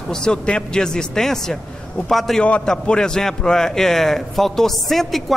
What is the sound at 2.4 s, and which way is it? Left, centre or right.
A man's voice, left.